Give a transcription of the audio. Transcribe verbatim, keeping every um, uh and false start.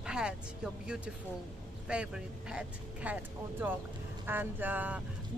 Pet, your beautiful favorite pet, cat or dog, and uh,